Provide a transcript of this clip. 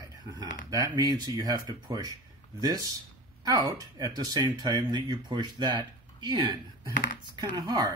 That means that you have to push this out at the same time that you push that in. It's kind of hard.